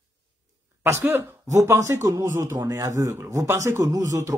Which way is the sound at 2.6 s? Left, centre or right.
Right.